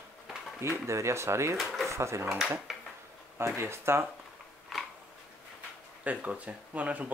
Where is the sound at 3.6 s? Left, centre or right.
Right.